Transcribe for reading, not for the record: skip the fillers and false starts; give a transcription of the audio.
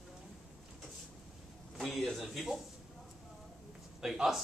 We as in people? Like us?